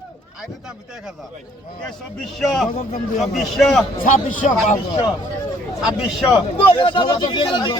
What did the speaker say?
আইতে দাম 1000, 2400, 2400, 2600, 2600, 2600।